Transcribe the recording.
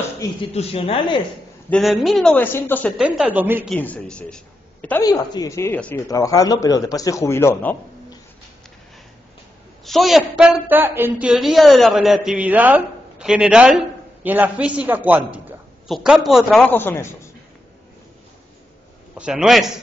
Institucionales desde 1970 al 2015, dice ella. Está viva, sigue trabajando, pero después se jubiló, ¿no? Soy experta en teoría de la relatividad general y en la física cuántica. Sus campos de trabajo son esos. O sea, no es.